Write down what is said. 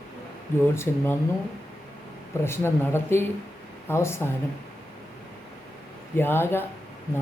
ജ്യോത്സ്യൻ വന്നു, പ്രശ്നം നടത്തി. അവസാനം യാഗ.